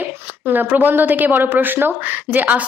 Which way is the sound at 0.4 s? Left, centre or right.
Right.